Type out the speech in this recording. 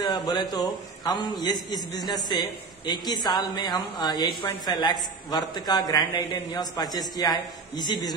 बोले तो हम इस बिजनेस से एक ही साल में हम 8.5 लाख वर्थ का grand i10 Nios purchase किया है इसी बिजनेस।